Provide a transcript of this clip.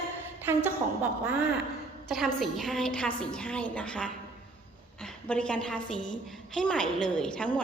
ทางเจ้าของบอกว่าจะทำสีให้ทาสีให้นะคะ บริการทาสีให้ใหม่เลยทั้งหมด